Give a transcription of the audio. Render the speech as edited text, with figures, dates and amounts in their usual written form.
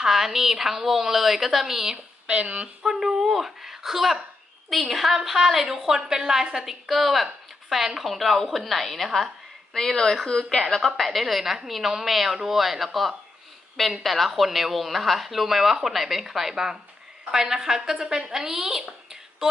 ค่ะนี่ทั้งวงเลยก็จะมีเป็นคนดู คือแบบติ่งห้ามพลาดเลยทุกคนเป็นลายสติกเกอร์แบบแฟนของเราคนไหนนะคะ นี่เลยคือแกะแล้วก็แปะได้เลยนะ มีน้องแมวด้วย แล้วก็ เป็นแต่ละคนในวงนะคะ รู้ไหมว่าคนไหนเป็นใครบ้าง ไปนะคะก็จะเป็นอันนี้ ตัว